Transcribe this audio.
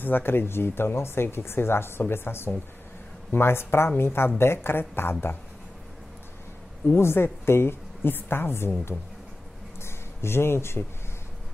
Vocês acreditam, eu não sei o que vocês acham sobre esse assunto, mas pra mim tá decretada. O ZT está vindo. Gente,